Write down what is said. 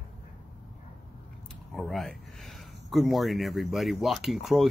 All right. Good morning, everybody. Walking Crow.